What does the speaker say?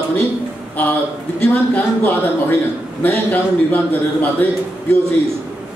पनि विद्यमान कानुनको आधारमा होइन, नयाँ कानुन निर्माण गरेर मात्रै यो चाहिँ।